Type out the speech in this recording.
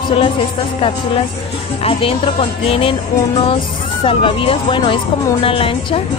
Estas cápsulas adentro contienen unos salvavidas, bueno, es como una lancha.